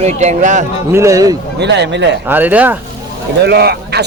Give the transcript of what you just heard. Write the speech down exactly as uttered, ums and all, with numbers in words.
ট্যাংরা। মিলে এই। মিলাই মিলে। আর এটা? এটা হলো।